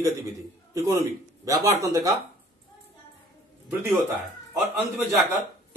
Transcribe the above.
गतिविधि, इकोनॉमिक व्यापार तंत्र का वृद्धि होता है और अंत में जाकर।